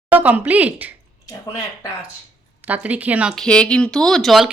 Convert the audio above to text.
Complete? এখনো একটা আছে। তাড়াতাড়ি খেয়ে নাও, খেয়ে কিন্তু জল।